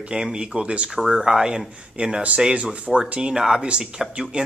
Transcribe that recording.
Game equaled his career high in saves with 14. Obviously kept you in.